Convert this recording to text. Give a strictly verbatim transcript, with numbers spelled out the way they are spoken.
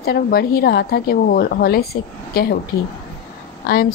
तरफ बढ़ ही रहा था कि वो हौले से कह उठी, I am.